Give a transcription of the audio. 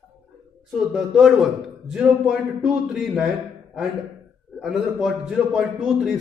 So the third one 0.239 and another part 0.237.